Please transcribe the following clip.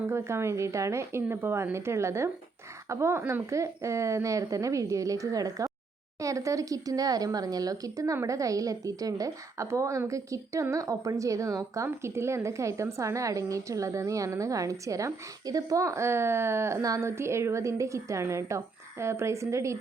പങ്കുവെക്കാൻ വേണ്ടിയിട്ടാണ് ഇന്നിപ്പോൾ വന്നിട്ടുള്ളത്. അപ്പോൾ നമുക്ക് നേരെ തന്നെ വീഡിയോയിലേക്ക് കിടക്കാം. നേരത്തെ ഒരു കിറ്റിന്റെ കാര്യം പറഞ്ഞല്ലോ, കിറ്റ് നമ്മുടെ കയ്യിൽ എത്തിയിട്ടുണ്ട്. അപ്പോൾ നമുക്ക് കിറ്റ് ഒന്ന് ഓപ്പൺ ചെയ്ത് നോക്കാം. കിറ്റിൽ എന്തൊക്കെ ഐറ്റംസാണ് അടങ്ങിയിട്ടുള്ളതെന്ന് ഞാനൊന്ന് കാണിച്ചു തരാം. ഇതിപ്പോൾ 470-ന്റെ കിറ്റാണ് കേട്ടോ. പ്രൈസിന്റെ.